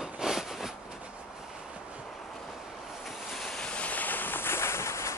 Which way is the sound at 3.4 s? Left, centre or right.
Centre.